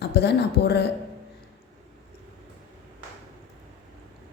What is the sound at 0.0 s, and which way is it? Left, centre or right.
Speech, left.